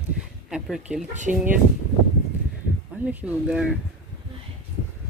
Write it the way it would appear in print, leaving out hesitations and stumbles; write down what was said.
É porque ele tinha... Olha que lugar.